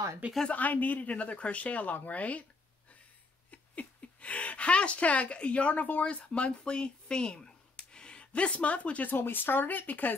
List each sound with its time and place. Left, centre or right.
0.5 s speech: left
3.4 s speech: left
9.1 s speech: left